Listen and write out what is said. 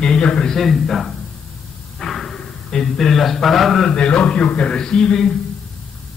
Que ella presenta. Entre las palabras de elogio que recibe,